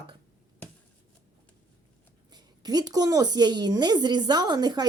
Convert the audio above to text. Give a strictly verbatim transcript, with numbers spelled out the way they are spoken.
Квітконос я її не зрізала, нехай.